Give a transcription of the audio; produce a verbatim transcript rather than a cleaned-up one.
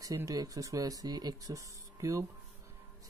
Into x square c x cube.